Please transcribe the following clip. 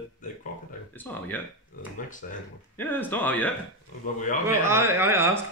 The crocodile. It's not out yet. The next end. Yeah, it's not out yet. But we are. Well, I asked.